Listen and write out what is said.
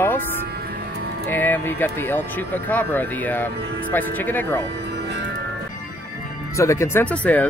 And we got the El Chupacabra, the spicy chicken egg roll. So the consensus is